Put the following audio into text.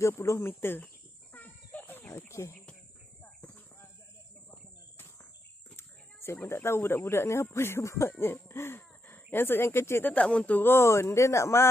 Meter. Okey. Saya pun tak tahu budak-budak ni apa dia buatnya. Yang kecil tu tak mau turun. Dia nak